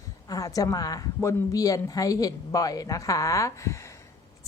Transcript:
อาจจะมาวนเวียนให้เห็นบ่อยนะคะ